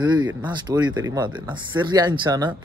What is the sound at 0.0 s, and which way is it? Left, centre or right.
Speech, centre.